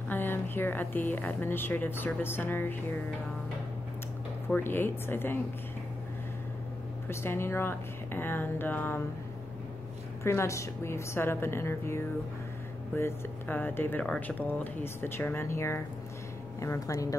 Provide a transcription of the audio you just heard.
I am here at the Administrative Service Center here, Fort Yates, I think, for Standing Rock, and pretty much we've set up an interview with David Archibald. He's the chairman here, and we're planning to